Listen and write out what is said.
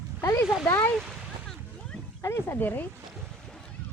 Dali sa day. Dali sa dire.